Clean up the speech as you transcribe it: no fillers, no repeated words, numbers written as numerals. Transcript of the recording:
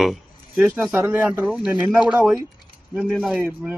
చేసినా సరేలే అంటారు. నేను నిన్న కూడా పోయి మేము నిన్న.